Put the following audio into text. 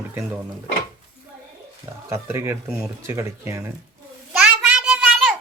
മുറിക്കാൻ തോന്നുന്നുണ്ട്. ദാ കത്രിക എടുത്ത് മുറിച്ച് കളിക്കുകയാണ്.